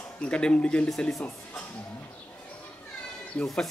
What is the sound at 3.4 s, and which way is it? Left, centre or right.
Speech, centre.